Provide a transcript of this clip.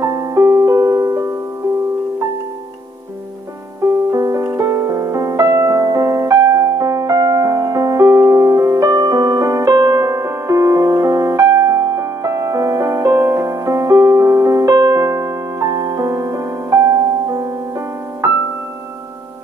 (no speech)